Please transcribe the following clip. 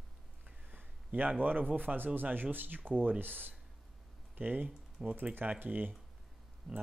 E agora eu vou fazer os ajustes de cores, ok? Vou clicar aqui.